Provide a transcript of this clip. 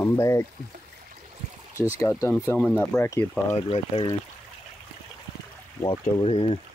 I'm back. Just got done filming that brachiopod right there. Walked over here.